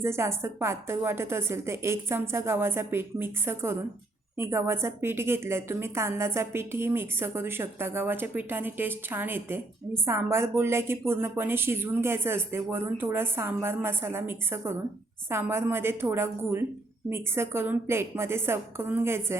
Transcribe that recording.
जर जास्त पातळ वाटत असेल तर 1 चमचा गव्हाचा पीठ मिक्स करून, मी गव्हाचा पीठ घेतलं आहे, तुम्ही तांदळाचा पीठही मिक्स करू शकता. गव्हाच्या पिठाने टेस्ट छान येते. आणि सांबार बोलल्या की पूर्णपणे शिजवून घ्यायचं असते. वरून थोडा सांबार मसाला मिक्स करून सांबारमध्ये थोडा गूळ मिक्स करून प्लेटमध्ये सर्व करून घ्यायचं आहे.